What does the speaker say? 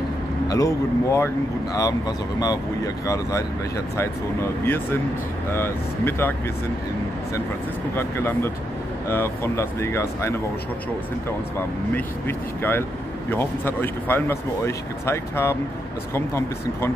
Hallo, guten Morgen, guten Abend, was auch immer, wo ihr gerade seid, in welcher Zeitzone wir sind. Es ist Mittag, wir sind in San Francisco gerade gelandet von Las Vegas. Eine Woche SHOT Show ist hinter uns, war mich richtig geil. Wir hoffen, es hat euch gefallen, was wir euch gezeigt haben. Es kommt noch ein bisschen Content.